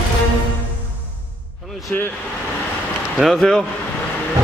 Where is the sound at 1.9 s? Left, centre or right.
Left.